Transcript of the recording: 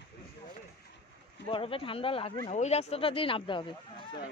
বরফে ঠান্ডা লাগে না, ওই রাস্তাটা দিয়ে নামতে হবে।